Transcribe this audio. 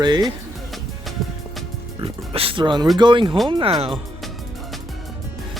Restaurant. We're going home now.